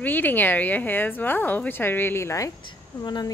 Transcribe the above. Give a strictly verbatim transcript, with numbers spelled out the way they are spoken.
Reading area here as well, which I really liked. The one on the